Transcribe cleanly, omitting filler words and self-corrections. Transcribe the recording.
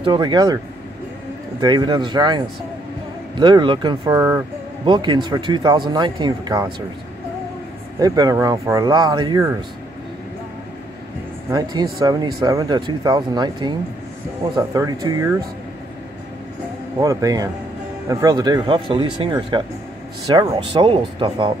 Still together. David and the Giants. They're looking for bookings for 2019 for concerts. They've been around for a lot of years. 1977 to 2019. What was that, 32 years? What a band. And Brother David Huff, the lead singer, has got several solo stuff out.